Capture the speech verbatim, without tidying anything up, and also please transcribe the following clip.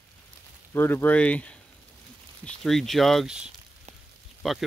Vertebrae, these three jugs, bucket.